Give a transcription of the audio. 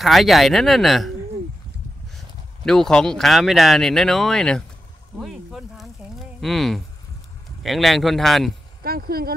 ขาใหญ่นั่นน่ะ ดูของขาไม่ดาเนี่ยน้อยๆนะ โอ้ยทนทานแข็งแรง แข็งแรงทนทาน กลางคืนก็